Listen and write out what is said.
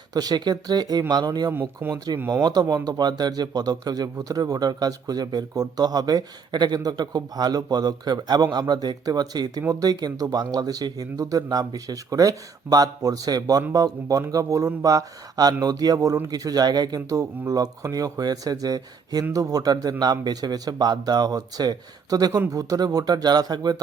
তো সেক্ষেত্রে এই মাননীয় মুখ্যমন্ত্রী মমতা বন্দ্যোপাধ্যায়ের যে পদক্ষেপ, যে ভুতুড়ে ভোটার কার্ড খুঁজে বের করতে হবে, এটা কিন্তু একটা খুব ভালো পদক্ষেপ। এবং আমরা দেখতে পাচ্ছি ইতিমধ্যেই কিন্তু বাংলাদেশি হিন্দুদের নাম বিশেষ করে বাদ পড়ছে। বনগাঁ বলুন বা নদিয়া বলুন, কিছু জায়গায় কিন্তু লক্ষণীয় হয়েছে যে হিন্দু ভোটারদের নাম বেছে বেছে বাদ দেওয়া হচ্ছে। তো দেখুন, ভুতুড়ে ভোটার যারা থাকবে।